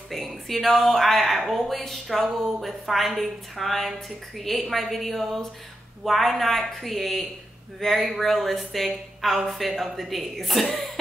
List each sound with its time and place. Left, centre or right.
0.1 s speech: centre